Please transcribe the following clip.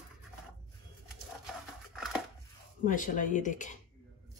माशाल्लाह ये देखें।